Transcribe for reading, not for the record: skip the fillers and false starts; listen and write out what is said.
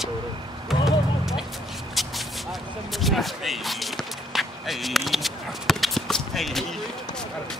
Hey. Hey. Hey.